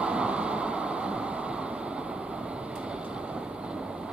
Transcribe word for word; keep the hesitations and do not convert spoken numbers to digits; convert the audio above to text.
(no speech)